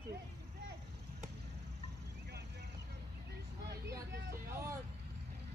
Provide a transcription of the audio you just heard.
All right, you got this, JR.